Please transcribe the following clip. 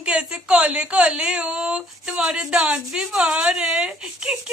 कैसे काले काले हो, तुम्हारे दांत भी बाहर है।